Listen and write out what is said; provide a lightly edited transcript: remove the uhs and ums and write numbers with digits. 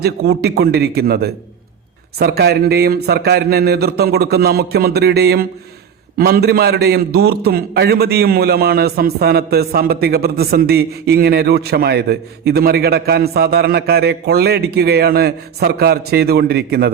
കൂട്ടിക്കൊണ്ടിരിക്കുന്നത്. സർക്കാരിന്റെയും സർക്കാരിന് നേതൃത്വം കൊടുക്കുന്ന മുഖ്യമന്ത്രിയുടെയും മന്ത്രിമാരുടെയും ധൂർത്തും അഴിമതിയും മൂലമാണ് സംസ്ഥാനത്ത് സാമ്പത്തിക പ്രതിസന്ധി ഇങ്ങനെ രൂക്ഷമായത്. ഇത് മറികടക്കാൻ സാധാരണക്കാരെ കൊള്ളയടിക്കുകയാണ് സർക്കാർ ചെയ്തുകൊണ്ടിരിക്കുന്നത്.